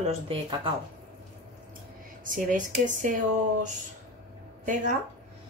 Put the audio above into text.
Los de cacao. Si veis que se os pega,